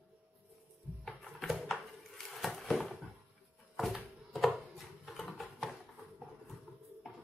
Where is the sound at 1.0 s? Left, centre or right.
Centre.